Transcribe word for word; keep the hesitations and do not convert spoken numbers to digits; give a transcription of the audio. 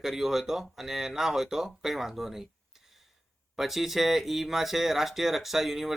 કર્યું હોય તો, અને ના હોય તો કંઈ વાંધો નહીં. પછી છે ઈમાં છે રાષ્ટ્રીય રક્ષા યુનિવર્સિટી.